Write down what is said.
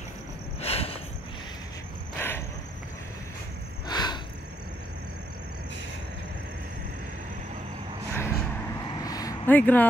Ay, grabe.